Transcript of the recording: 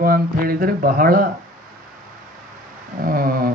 ಅಂತ ಹೇಳಿದರೆ ಬಹಳ.